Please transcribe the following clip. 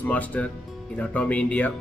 Master in Atomy India.